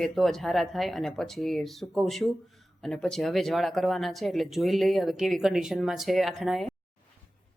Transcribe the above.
તો જ સારા થાય અને પછી સૂકવશું અને પછી હવે જ વાળા કરવાના છે. એટલે જોઈ લઈએ હવે કેવી કન્ડિશનમાં છે આથણા એ.